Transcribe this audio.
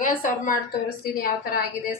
Serve ಮಾಡಿ ತೋರಿಸ್ತೀನಿ ಯಾವ ಥರ ಆಗಿದೆ.